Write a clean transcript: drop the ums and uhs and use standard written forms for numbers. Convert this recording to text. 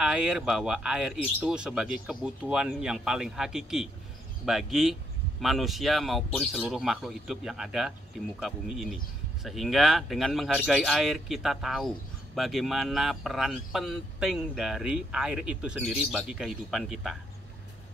Air, bahwa air itu sebagai kebutuhan yang paling hakiki bagi manusia maupun seluruh makhluk hidup yang ada di muka bumi ini. Sehingga dengan menghargai air, kita tahu bagaimana peran penting dari air itu sendiri bagi kehidupan kita.